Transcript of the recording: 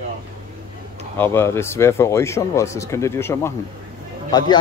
Aber das wäre für euch schon was, das könntet ihr schon machen. Hat die